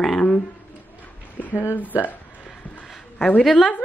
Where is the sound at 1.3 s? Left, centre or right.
Left.